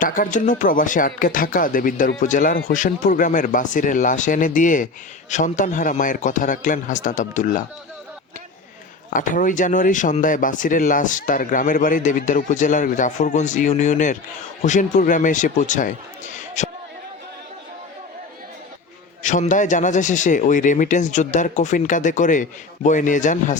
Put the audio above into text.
টাকার জন্য প্রবাসে আটকে থাকা দেবিদ্বার উপজেলার হোসেনপুর গ্রামের বাসিরের লাশ এনে দিয়ে সন্তানহারা মায়ের কথা রাখলেন হাসনাত আবদুল্লাহ। 18ই জানুয়ারি সন্ধ্যায় বাসিরের লাশ তার গ্রামের বাড়ি দেবিদ্বার উপজেলার জাফরগঞ্জ ইউনিয়নের হোসেনপুর গ্রামে এসে পৌঁছায়। সন্ধ্যায় জানাজা শেষে ওই রেমিটেন্স যোদ্ধার কফিন কাঁধে করে বয়ে নিয়ে যান।